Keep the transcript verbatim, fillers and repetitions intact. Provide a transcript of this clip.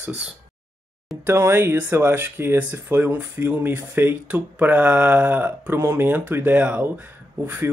Então é isso, eu acho que esse foi um filme feito para o momento ideal. O filme.